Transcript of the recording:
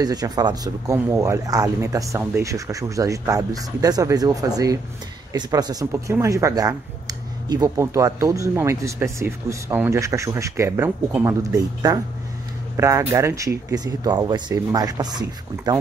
Eu tinha falado sobre como a alimentação deixa os cachorros agitados e dessa vez eu vou fazer esse processo um pouquinho mais devagar e vou pontuar todos os momentos específicos onde as cachorras quebram o comando deita para garantir que esse ritual vai ser mais pacífico. Então,